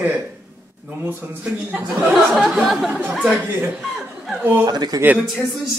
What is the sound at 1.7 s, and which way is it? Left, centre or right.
Speech, centre.